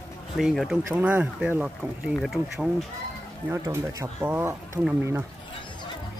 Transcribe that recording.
Hli nkawd rooj tshoob na, peb los koom Hli nkawd rooj tshoob nyob rau ntawm tshav pob thoob no mis no.